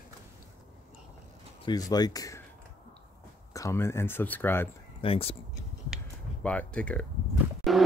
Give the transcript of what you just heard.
Please like, comment, and subscribe. Thanks. Bye. Take care.